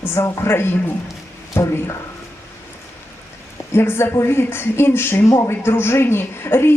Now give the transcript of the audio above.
За Україну поліг. Як заповіт інший мовить дружині.